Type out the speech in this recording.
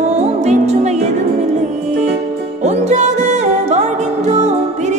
வேற்றுமை எதுவும் இல்லை, ஒன்றாக வாழ்கின்றோம்.